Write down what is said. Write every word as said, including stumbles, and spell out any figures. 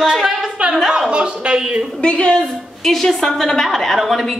Like, no, you. Because it's just something about it. I don't want to be